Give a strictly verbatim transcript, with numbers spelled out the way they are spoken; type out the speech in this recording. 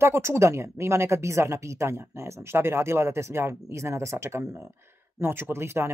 Tako čudan je, ima nekad bizarna pitanja, ne znam, šta bi radila da te ja iznenada sačekam noću kod lifta, a ne.